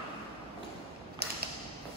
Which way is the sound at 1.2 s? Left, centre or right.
Right.